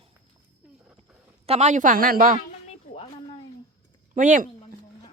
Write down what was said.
กลับเอาอยู่ฝั่งนั่นบ่ มันไม่ปวกน้ำในนี่ บ่ยิ้ม